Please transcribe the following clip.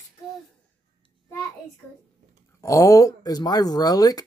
Good. That is good. Oh, is my relic?